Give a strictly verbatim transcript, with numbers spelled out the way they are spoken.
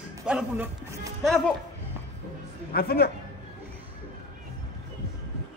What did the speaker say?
Tana fo, tana fo. Anfanya.